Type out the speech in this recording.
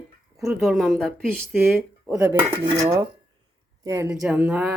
Kuru dolmam da pişti. O da bekliyor. Değerli canlar.